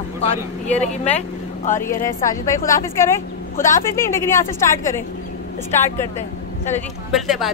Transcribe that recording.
और ये रही मैं और ये रहे साजिद भाई। खुदा हाफिज़ करें, खुदा हाफिज़ नहीं लेकिन यहाँ से स्टार्ट करें, स्टार्ट करते हैं। चलो जी मिलते बाद।